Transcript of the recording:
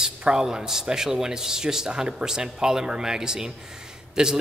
Problems, especially when it's just 100% polymer magazine. This